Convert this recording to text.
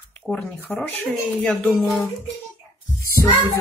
Корни хорошие, я думаю, все будет.